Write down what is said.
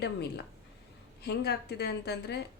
ಇಲ್ಲ. ಹೆಂಗಾಗ್ತಿದೆ ಅಂತಂದರೆ.